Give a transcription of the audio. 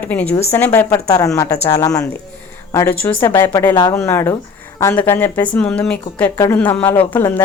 వీడిని చూస్తేనే భయపడతారనమాట చాలామంది. వాడు చూస్తే భయపడేలాగా ఉన్నాడు. అందుకని చెప్పేసి ముందు మీ కుక్క ఎక్కడుందమ్మా, లోపల ఉందా?